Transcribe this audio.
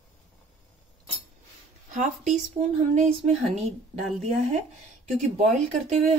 Half tea spoon हमने इसमें हनी डाल दिया है, क्योंकि बॉईल करते हुए।